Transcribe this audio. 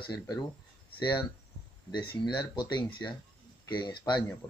En el Perú sean de similar potencia que en España, por